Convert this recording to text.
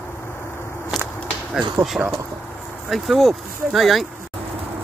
There's a good shot. Hey, flew off. No, you ain't.